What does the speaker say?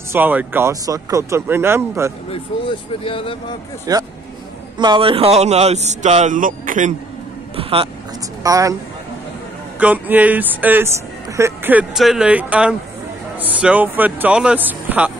Sorry guys, I couldn't remember. Can we full this video then, Marcus? Yeah. Mariano's there looking packed, and good news is Piccadilly and Silver Dollars packed.